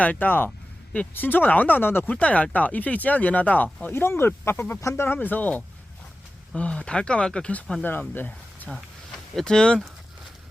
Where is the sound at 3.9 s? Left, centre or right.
Left.